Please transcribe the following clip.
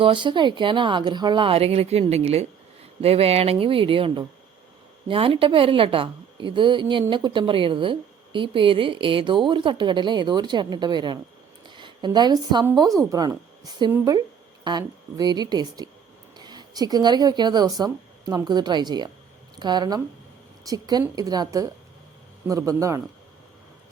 ദോശ കഴിക്കാൻ ആഗ്രഹമുള്ള ആരെങ്കിലുമൊക്കെ ഉണ്ടെങ്കിൽ ദേ വേണമെങ്കിൽ വീഡിയോ ഉണ്ടോ. ഞാനിട്ട പേരല്ല കേട്ടാ ഇത്, ഇനി എന്നെ കുറ്റം പറയരുത്. ഈ പേര് ഏതോ ഒരു തട്ടുകടയിലെ ഏതോ ഒരു ചേട്ടനിട്ട പേരാണ്. എന്തായാലും സംഭവം സൂപ്പറാണ്. Simple and very tasty. Chicken കറിക്ക് വെക്കുന്ന ദിവസം നമുക്കിത് ട്രൈ ചെയ്യാം. കാരണം ചിക്കൻ ഇതിനകത്ത് നിർബന്ധമാണ്.